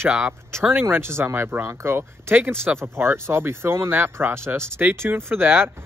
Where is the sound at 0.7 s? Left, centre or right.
Right.